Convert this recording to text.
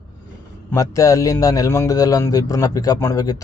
ಮತ್ತು ಅಲ್ಲಿಂದ ನೆಲಮಂಗಲದಲ್ಲಿ ಒಂದು ಇಬ್ಬರನ್ನ ಪಿಕಪ್ ಮಾಡಬೇಕಿತ್ತು.